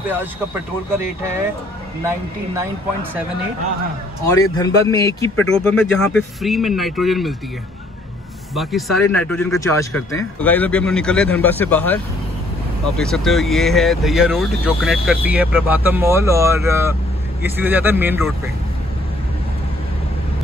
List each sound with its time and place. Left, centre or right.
2.0 s speech: centre
4.3 s a man's voice: centre
8.5 s speech: centre